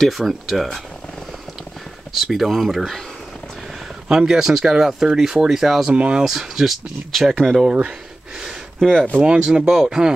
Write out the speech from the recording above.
Different speedometer. I'm guessing it's got about 30, 40,000 miles, just checking it over. Yeah, it belongs in a boat, huh?